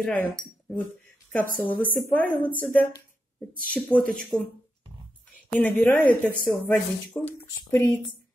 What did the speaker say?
Вот капсулу высыпаю вот сюда, щепоточку, и набираю это все в водичку, в шприц.